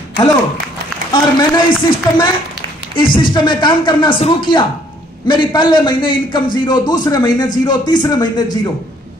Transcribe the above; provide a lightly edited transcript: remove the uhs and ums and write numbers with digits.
Hello, और मैंने इस सिस्टम में काम करना शुरू किया। मेरी पहले महीने इनकम जीरो, दूसरे महीने जीरो, तीसरे महीने जीरो।